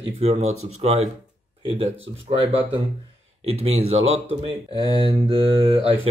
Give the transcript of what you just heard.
If you're not subscribed, hit that subscribe button. It means a lot to me, and I have